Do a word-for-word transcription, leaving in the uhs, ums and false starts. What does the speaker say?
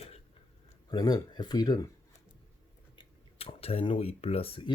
그러면 에프일은 자연로그 이 플러스 일.